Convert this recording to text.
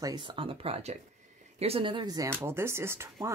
Place on the project. Here's another example. This is twine.